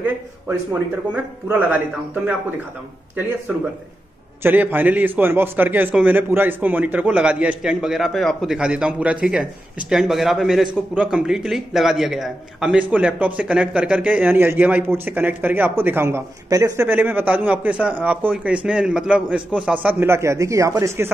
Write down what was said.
और इस मॉनिटर को मैं पूरा लगा लेता हूँ, तब मैं आपको दिखाता हूँ। चलिए शुरू करते हैं। चलिए फाइनली इसको अनबॉक्स करके इसको मैंने पूरा इसको मॉनिटर को लगा दिया, स्टैंड वगैरह पे आपको दिखा देता हूँ पूरा, ठीक है। स्टैंड वगैरह पे मैंने इसको पूरा कंप्लीटली लगा दिया गया है। अब मैं इसको लैपटॉप से कनेक्ट कर करके यानी HDMI port से कनेक्ट करके आपको दिखाऊंगा। पहले उससे पहले मैं बता दूं आपको इसमें मतलब इसको साथ साथ मिला क्या। देखिए यहाँ पर इसके